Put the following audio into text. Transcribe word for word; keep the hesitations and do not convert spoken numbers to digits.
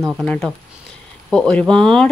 നോക്കണം കേട്ടോ. അപ്പോൾ ഒരുപാട്.